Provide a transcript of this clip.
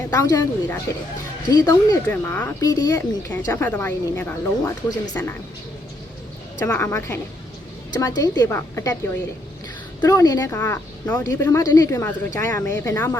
သောင်းကျန်းသူတွေသာဖြစ်တယ်ဒီ3နှစ်အတွင်းမှာ PDF အမည်ခံအကြမ်းဖက်သမားတွေအနေနဲ့ကလုံးဝထိုးစစ်မဆင်နိုင်ဘူး။ကျမအာမခံတယ်ကျမကျိန်းသေပေါက်အတက်ပြောရဲတယ်သူတို့အနေနဲ့ကနော်ဒီပထမတစ်နှစ်အတွင်းမှာသူတို့ကြားရမယ်ဘယ်နားမှာ။